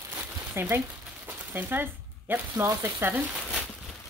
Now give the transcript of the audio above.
Same thing, same size. Yep, small, 6'7".